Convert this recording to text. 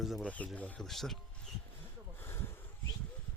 Bırakılacak arkadaşlar.